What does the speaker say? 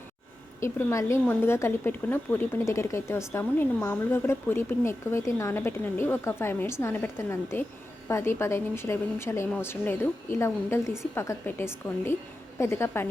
ఇప్పుడు మళ్ళీ ముందుగా కలిపి పెట్టుకున్న పూరీ పిండి దగ్గరికి అయితే వస్తాము. నేను మామూలుగా కూడా పూరీ పిండిని ఎక్కువైతే నానబెట్టనండి, ఒక 5 మినిట్స్ నానబెడతాను అంతే. 10, 15 నిమిషాలు, 20 నిమిషాలు ఏం అవసరం లేదు. ఇలా ఉండలు తీసి పక్కకు పెట్టేసుకోండి, పెద్దగా పని.